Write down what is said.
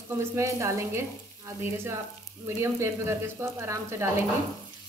इसको हम इसमें डालेंगे। आप धीरे से आप मीडियम फ्लेम पे करके इसको आप आराम से डालेंगे।